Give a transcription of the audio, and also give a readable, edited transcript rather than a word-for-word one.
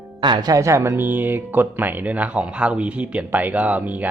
ใช่ใช่มันมีกฎใหม่ด้วยนะของภาค V ที่เปลี่ยนไปก็มีกา